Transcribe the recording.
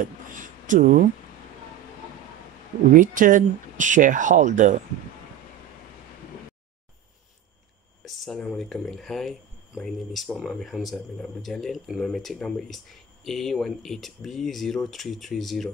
To return shareholder. Assalamualaikum and hi, my name is Muhammad Amir Hamzah bin Abdul Jalil and my metric number is A18B0330.